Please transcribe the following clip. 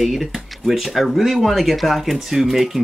Which I really want to get back into making.